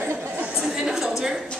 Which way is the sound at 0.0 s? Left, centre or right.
Right.